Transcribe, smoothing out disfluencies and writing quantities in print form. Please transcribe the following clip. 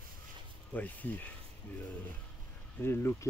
I see. Really look.